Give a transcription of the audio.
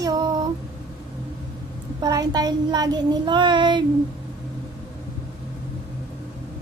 Pagpalain tayo lagi ni Lord.